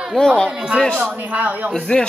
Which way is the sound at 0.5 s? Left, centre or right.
Centre.